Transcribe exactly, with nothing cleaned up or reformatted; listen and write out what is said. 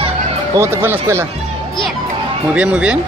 ¿Cómo te fue en la escuela? Bien. Muy bien, muy bien.